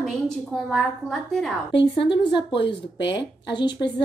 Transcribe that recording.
Com o arco lateral. Pensando nos apoios do pé, a gente precisa